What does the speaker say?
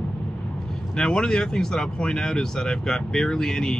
Now, one of the other things that I'll point out is that I've got barely any